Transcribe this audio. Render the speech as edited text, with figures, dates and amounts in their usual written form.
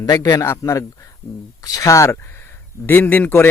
দেখবেন আপনার সার দিন দিন করে।